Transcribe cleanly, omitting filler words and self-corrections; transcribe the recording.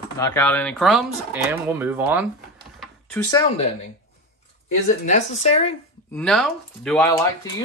Knock out any crumbs, and we'll move on to sound deadening. Is it necessary? No. Do I like to use